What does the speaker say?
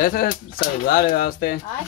Eso es saludable, ¿verdad usted? Ay,